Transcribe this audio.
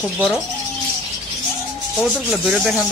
খুব বড়। কবুতরগুলো দূরে দেখান।